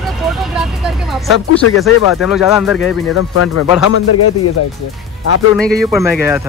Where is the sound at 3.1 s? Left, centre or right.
Left.